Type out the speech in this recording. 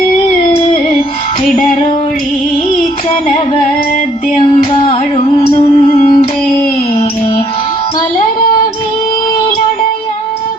ഇടറൊഴിച്ചനവദ്യം വാഴുന്നുണ്ടേ. മലരവീലടയ.